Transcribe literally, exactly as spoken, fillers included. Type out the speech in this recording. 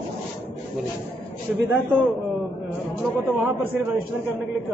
सुविधा तो हम लोग को तो वहाँ पर सिर्फ रजिस्ट्रेशन करने के लिए।